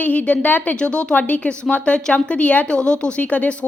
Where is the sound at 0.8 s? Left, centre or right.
Left.